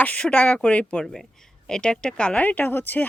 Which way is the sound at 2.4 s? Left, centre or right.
Left.